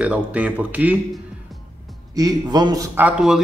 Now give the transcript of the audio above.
Esperar o tempo aqui e vamos atualizar.